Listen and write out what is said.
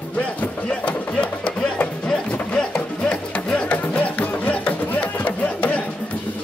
Yeah.